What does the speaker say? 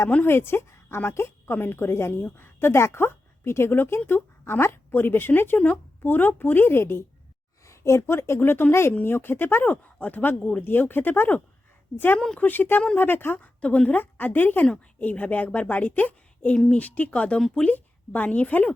কেমন হয়েছে আমাকে কমেন্ট করে জানিও। তো দেখো, পিঠেগুলো কিন্তু আমার পরিবেশনের জন্য পুরোপুরি রেডি। এরপর এগুলো তোমরা এমনিও খেতে পারো অথবা গুড় দিয়েও খেতে পারো, যেমন খুশি তেমনভাবে খাও। তো বন্ধুরা, আর দেরি কেন, এইভাবে একবার বাড়িতে এই মিষ্টি কদম পুলি বানিয়ে ফেলো।